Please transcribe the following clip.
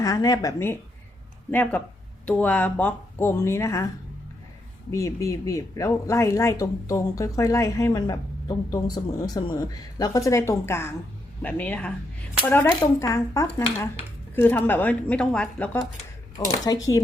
นะคะแนบแบบนี้ แนบกับตัวบล็อกกลมนี้นะคะ บีบบีบบีบแล้วไล่ไล่ตรงๆ ค่อยๆไล่ให้มันแบบตรงๆเสมอเสมอเราก็จะได้ตรงกลางแบบนี้นะคะ พอเราได้ตรงกลางปั๊บนะคะ คือทำแบบว่าไม่ต้องวัดแล้วก็ ใช้ครีม